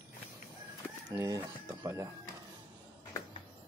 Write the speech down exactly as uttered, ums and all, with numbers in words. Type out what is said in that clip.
Ini tempatnya.